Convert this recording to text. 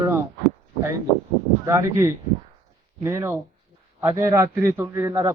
అయింది. దానికి నేను అదే రాత్రి 9:30.